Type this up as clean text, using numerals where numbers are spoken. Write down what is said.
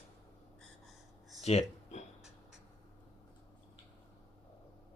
7